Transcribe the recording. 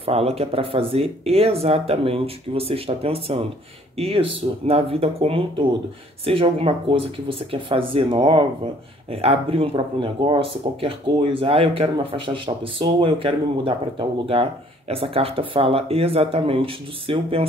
Fala que é para fazer exatamente o que você está pensando. Isso na vida como um todo. Seja alguma coisa que você quer fazer nova, abrir um próprio negócio, qualquer coisa. Ah, eu quero me afastar de tal pessoa, eu quero me mudar para tal lugar. Essa carta fala exatamente do seu pensamento.